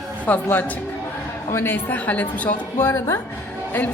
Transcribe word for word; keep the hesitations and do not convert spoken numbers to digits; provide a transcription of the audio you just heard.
Fazla açık. Ama neyse, halletmiş olduk. Bu arada elbise